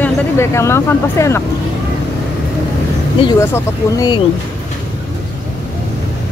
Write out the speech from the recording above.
Yang tadi banyak yang makan pasti enak. Ini juga soto kuning.